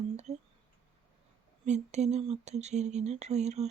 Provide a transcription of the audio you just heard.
ಅಂದರೆ ಮೆಂತ್ಯನ ಮತ್ತು ಜೀರಿಗೆನ dry roast.